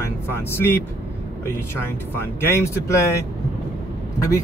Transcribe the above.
And find sleep? Are you trying to find games to play? We